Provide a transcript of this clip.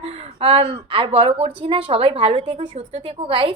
আর বড় করছি না। সবাই ভালো থেকো, সুস্থ থেকো গাইস।